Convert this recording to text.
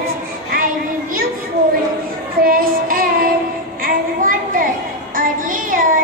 I give you food, fresh air and water. Earlier.